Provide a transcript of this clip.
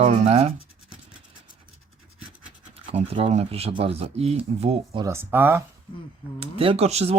Kontrolne, proszę bardzo. I, W oraz A. Tylko 3 zł.